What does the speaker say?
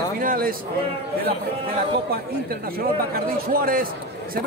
Finales de la Copa Internacional Bacardí Suárez. Se